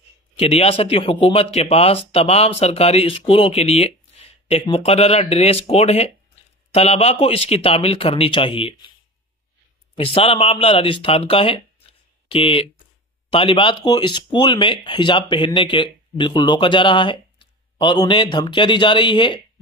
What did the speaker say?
कि रियासती हुकूमत के पास तमाम सरकारी स्कूलों के लिए एक मुकर्ररा ड्रेस कोड है, तलबा को इसकी तामील करनी चाहिए। ये सारा मामला राजस्थान का है कि तालिबात को स्कूल में हिजाब पहनने के बिल्कुल रोका जा रहा है और उन्हें धमकियां दी जा रही है।